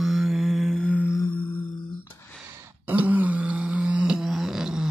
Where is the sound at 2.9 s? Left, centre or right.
Centre.